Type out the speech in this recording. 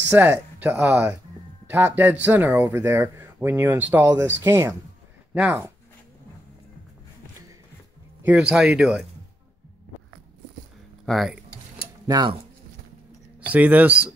Set to top dead center over there when you install this cam. Now, here's how you do it. All right, now, see this?